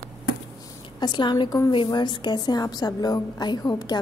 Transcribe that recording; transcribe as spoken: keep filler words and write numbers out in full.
अस्सलाम वालेकुम वीवर्स, कैसे हैं आप सब लोग। I hope कि आप।